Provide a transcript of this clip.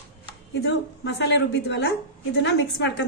ಇದು ಮಸಾಲೆ ರುಬ್ಬಿದ್ವಲ್ಲ, ಇದನ್ನ ಮಿಕ್ಸ್ ಮಾಡ್ಕೊಂತ.